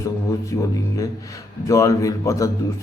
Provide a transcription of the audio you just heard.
শিবলিঙ্গে জল, বেলপাতা, দুধ।